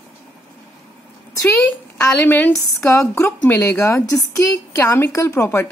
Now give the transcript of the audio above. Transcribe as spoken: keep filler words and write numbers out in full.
Three elements का group मिलेगा जिसकी केमिकल प्रॉपर्टी।